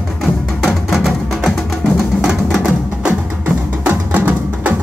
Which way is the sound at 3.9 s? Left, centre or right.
Right.